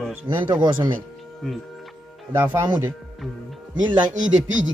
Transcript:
Nen togooso men. Hiɗa faamude? Min lan iide piiji.